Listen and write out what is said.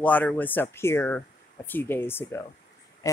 Water was up here a few days ago.